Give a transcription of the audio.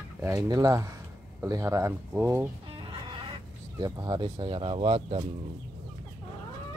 Ya, inilah peliharaanku. Setiap hari saya rawat dan.